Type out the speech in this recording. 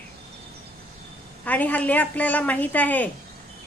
आणि हल्ली आपल्याला माहीत आहे.